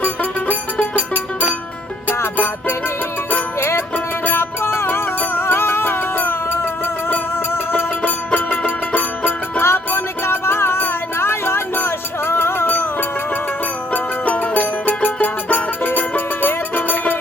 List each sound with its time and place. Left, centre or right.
0.0 s music: left
3.6 s music: left
3.9 s music: left
8.0 s music: left
9.6 s music: left
13.9 s music: left